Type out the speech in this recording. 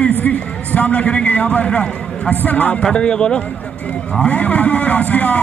इसकी सामना करेंगे यहाँ पर। हाँ, फट रही है, बोलो। किया।